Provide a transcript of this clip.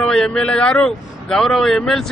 MLA గారు, గౌరవ MLC.